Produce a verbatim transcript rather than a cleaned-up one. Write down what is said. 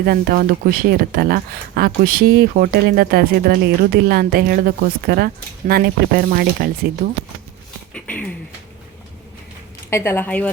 ಒಂದು ಖುಷಿ ಇರುತ್ತಲ್ಲ, ಆ ಖುಷಿ ಹೋಟೆಲಿಂದ ತರಿಸಿದ್ರಲ್ಲಿ ಇರುವುದಿಲ್ಲ ಅಂತ ಹೇಳೋದಕ್ಕೋಸ್ಕರ ನಾನೇ ಪ್ರಿಪೇರ್ ಮಾಡಿ ಕಳಿಸಿದ್ದು. ಆಯ್ತಲ್ಲ, ಐವತ್ತು.